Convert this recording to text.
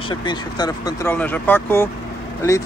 Jeszcze 5 hektarów kontrolne rzepaku. Litr.